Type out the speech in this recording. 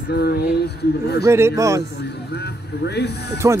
Grade 8 boys. 20.